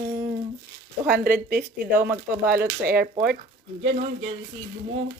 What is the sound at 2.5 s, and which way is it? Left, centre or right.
Speech, right.